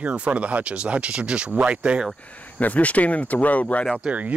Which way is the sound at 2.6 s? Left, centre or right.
Left.